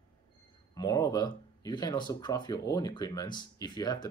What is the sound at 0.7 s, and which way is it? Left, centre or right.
Speech, centre.